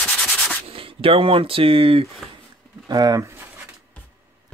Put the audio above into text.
You don't want to